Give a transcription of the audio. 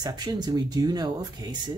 Exceptions, and we do know of cases.